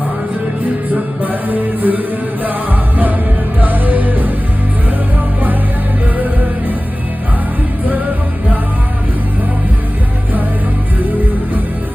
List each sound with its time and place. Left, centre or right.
1.2 s music: right
3.6 s music: right